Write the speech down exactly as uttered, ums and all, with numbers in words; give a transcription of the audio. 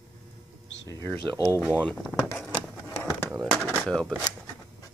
See, here's the old one. I don't know if you can tell, but